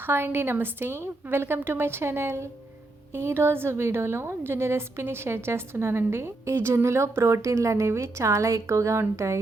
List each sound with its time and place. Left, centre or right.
0.0 s a woman's voice: right